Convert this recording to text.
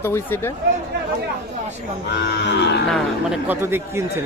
কত হয়েছে এটা? না মানে কত দিয়ে কিনছেন?